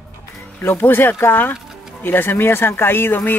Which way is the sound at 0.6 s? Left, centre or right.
Left.